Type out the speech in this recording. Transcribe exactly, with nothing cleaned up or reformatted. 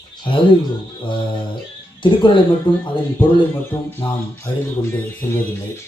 அதாவது அஹ், திருக்குறளை மட்டும் அதன் பொருளை மட்டும் நாம் அறிந்து கொண்டு செல்வதில்லை.